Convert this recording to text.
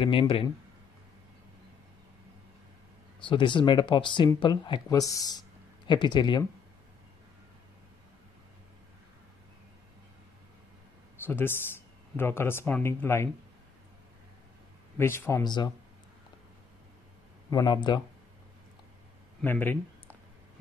Membrane. So this is made up of simple aqueous epithelium. So this draw corresponding line which forms the one of the membrane.